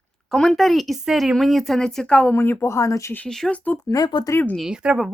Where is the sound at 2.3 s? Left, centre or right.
Left.